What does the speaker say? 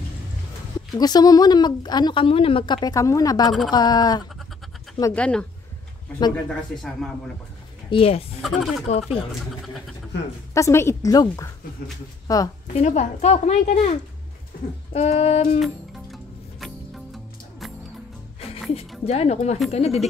Gusto mo muna mag ano ka muna, magkape ka muna bago ka mag ano. Mas maganda kasi sama mo na pagkakape. Yes. Oh, may coffee. Tapos may itlog. Oh, sino ba? Ikaw, kumain ka na. Diyan, oh, kumain ka na.